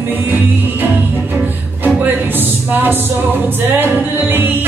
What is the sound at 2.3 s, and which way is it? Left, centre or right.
Music, right.